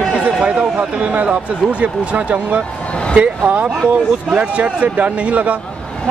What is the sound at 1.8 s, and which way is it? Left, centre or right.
Speech, right.